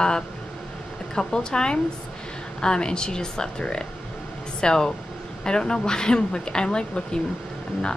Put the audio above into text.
Up a couple times, and she just slept through it. So I don't know why I'm looking, I'm not.